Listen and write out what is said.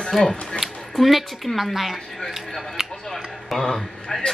굽네 치킨 맛나요. 아.